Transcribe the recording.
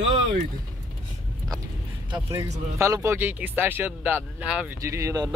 Doido. Tá pleno, Fala um pouquinho o que você tá achando da nave, dirigindo a